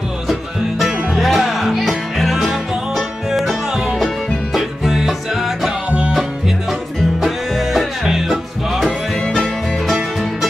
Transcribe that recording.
Was a land. Yeah. And I wandered along to the place I call home in those Blue Ridge Hills far away.